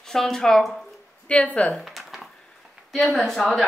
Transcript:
生抽、淀粉，淀粉少点。